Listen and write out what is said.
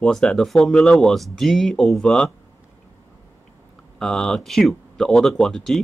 was that the formula was D over Q, the order quantity.